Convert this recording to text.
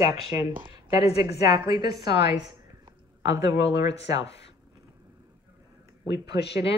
Section that is exactly the size of the roller itself. We push it in.